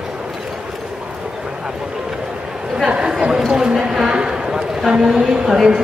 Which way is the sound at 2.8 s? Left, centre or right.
Right.